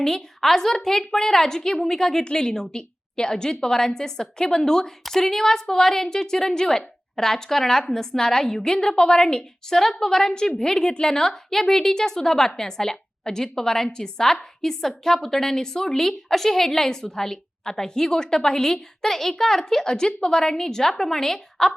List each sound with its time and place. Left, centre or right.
0.0 s a woman's voice: centre